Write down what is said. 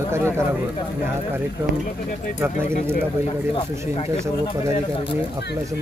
सहकार्य करावं आणि हा कार्यक्रम रत्नागिरी जिल्हा बैलगाडी असोसिएशनच्या सर्व पदाधिकाऱ्यांनी आपला.